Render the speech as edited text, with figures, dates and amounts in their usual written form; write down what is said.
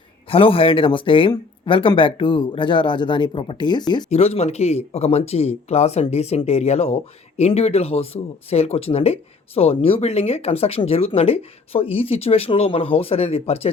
Hello, hi అండి, నమస్తే. Welcome back to Raza Rajadhani properties. ఈరోజు మనకి ఒక మంచి class and decent ఏరియాలో ఇండివిజువల్ హౌస్ సేల్కి వచ్చిందండి. సో న్యూ బిల్డింగే, కన్స్ట్రక్షన్ జరుగుతుందండి. సో ఈ సిచ్యువేషన్లో మన హౌస్ అనేది పర్చేజ్.